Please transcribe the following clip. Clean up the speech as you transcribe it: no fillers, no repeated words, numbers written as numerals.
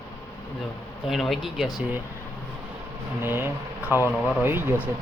જો 3 વાગી ગયા છે અને ખાવાનો વારો આવી ગયો છે.